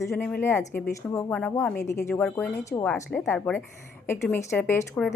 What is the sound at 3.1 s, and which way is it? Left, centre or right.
Speech, left.